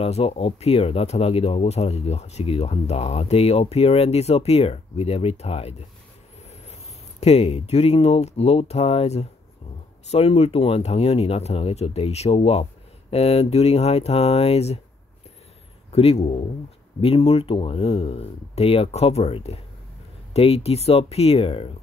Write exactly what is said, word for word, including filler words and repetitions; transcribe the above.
따라서 appear, 나타나기도 하고 사라지기도 한다. They appear and disappear with every tide. Okay, during low, low tides, 썰물 동안 당연히 나타나겠죠. They show up. And during high tides, 그리고 밀물 동안은 they are covered. They disappear.